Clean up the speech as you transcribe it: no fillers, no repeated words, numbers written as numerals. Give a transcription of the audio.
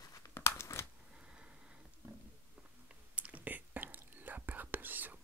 Et la paire de ciseaux.